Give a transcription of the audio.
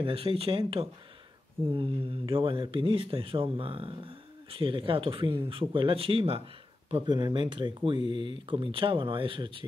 Nel Seicento un giovane alpinista, insomma, si è recato fin su quella cima proprio nel mentre in cui cominciavano a esserci.